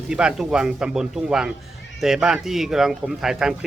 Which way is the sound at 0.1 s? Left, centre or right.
Centre.